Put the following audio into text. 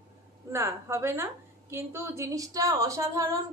না হবে না, কিন্তু জিনিসটা অসাধারণ।